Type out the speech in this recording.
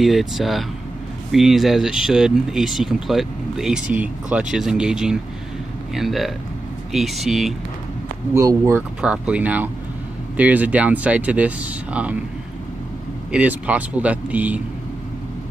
It's reading is as it should. The AC clutch is engaging, and the AC will work properly now. There is a downside to this. It is possible that the